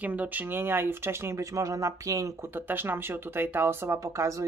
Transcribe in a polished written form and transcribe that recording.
Do czynienia i wcześniej być może na pieńku, to też nam się tutaj ta osoba pokazuje.